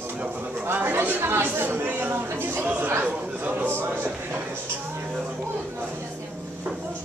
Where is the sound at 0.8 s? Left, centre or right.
Right.